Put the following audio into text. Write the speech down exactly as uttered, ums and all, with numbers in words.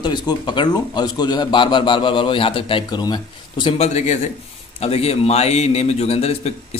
मतलब इसको पकड़ लूँ और इसको जो है बार बार बार बार बार बार यहाँ तक टाइप करूँ मैं। तो सिंपल तरीके से अब देखिए my name is Jogendra, इस पर।